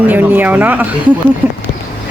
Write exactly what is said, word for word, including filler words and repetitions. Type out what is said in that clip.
เหนียวๆเนาะ